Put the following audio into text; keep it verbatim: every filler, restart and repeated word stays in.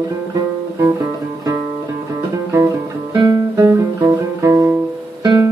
(no speech)